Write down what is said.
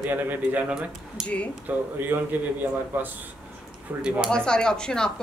अलग अलग डिजाइनों में जी। तो रियोन के भी अभी हमारे पास फुल डिमांड है। बहुत सारे ऑप्शन आपको।